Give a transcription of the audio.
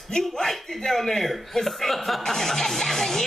You liked it down there with Satan. 10,000.